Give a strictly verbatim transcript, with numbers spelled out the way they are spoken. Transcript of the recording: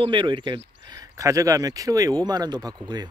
소매로 이렇게 가져가면 키로에 오만 원도 받고 그래요.